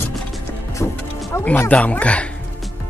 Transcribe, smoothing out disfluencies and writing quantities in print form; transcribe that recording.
Мадамка.